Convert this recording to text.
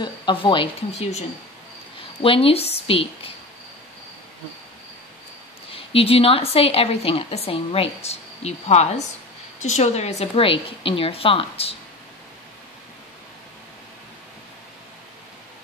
Avoid confusion. When you speak, you do not say everything at the same rate. You pause to show there is a break in your thought.